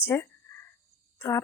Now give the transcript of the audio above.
তো।